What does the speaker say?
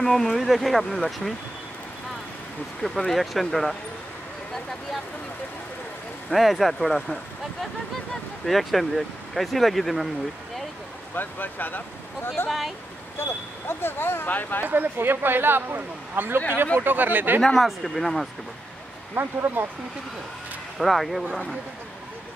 वो मूवी देखेगा आपने लक्ष्मी? हाँ। उसके ऊपर रिएक्शन थोड़ा। बस अभी आप लोग इंटरव्यू शुरू हो गए। नहीं, ऐसा थोड़ा सा। बस बस बस बस बस। रिएक्शन कैसी लगी थी ma'am movie? Very good. बस बस शादाब। Okay bye. चलो okay bye bye bye. ये पहला अपन हम लोग के लिए फोटो कर लेते हैं। बिना मास्क के, बिना मास्क के। मैम थोड़ा मास्क नीचे दिखाओ। थोड़ा आगे बोला ना।